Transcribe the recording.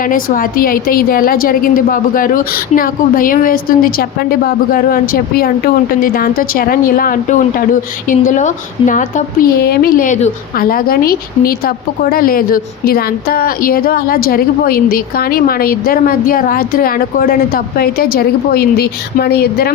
స్వాతి అయితే ఇది ఎలా జరిగింది బాబుగారు, నాకు భయం వేస్తుంది, చెప్పండి బాబుగారు అని చెప్పి అంటూ ఉంటుంది. దాంతో చరణ్ ఇలా అంటూ ఉంటాడు, ఇందులో నా తప్పు ఏమీ లేదు, అలాగని నీ తప్పు కూడా లేదు, ఇదంతా ఏదో అలా జరిగిపోయింది. కానీ మన ఇద్దరి మధ్య రాత్రి అనుకోడని తప్పు అయితే జరిగిపోయింది. మన ఇద్దరం.